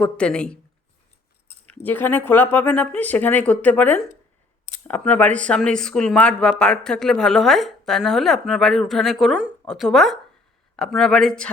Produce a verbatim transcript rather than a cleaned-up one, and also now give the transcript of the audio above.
করতে নেই। যেখানে খোলা পাবেন আপনি সেখানেই করতে পারেন। আপনার বাড়ির সামনে স্কুল মাঠ বা পার্ক থাকলে ভালো হয়, তাই না হলে আপনার বাড়ির উঠানে করুন অথবা আপনার বাড়ির।